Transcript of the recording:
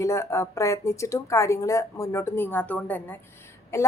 പ്രയത്നിച്ചിട്ടും കാര്യങ്ങൾ മുന്നോട്ട് നീങ്ങാത്തതുകൊണ്ട് തന്നെ. എല്ലാ